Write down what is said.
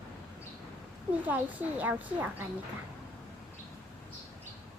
นี่ไงขี้เอาขี้ออกกันดีกว่า